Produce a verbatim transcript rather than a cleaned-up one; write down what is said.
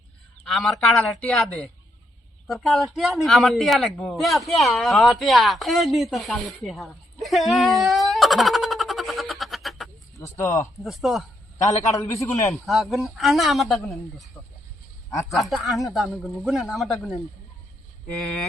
আমার কাড়ালে টিয়া দে। তোর কালো টিয়া নিবি? আমার টিয়া লাগবো। টিয়া টিয়া। হ্যাঁ, টিয়া। এই নি তোর কালো টিয়া। দোস্ত। দোস্ত। তাহলে কাঁঠাল বেশি গুনেন। হ্যাঁ, গুন আনা, আমারটা গুনেন দোস্ত। আচ্ছা। আড্ডা আনাটা আমি গুন গুনেন, আমারটা গুনেন। এক।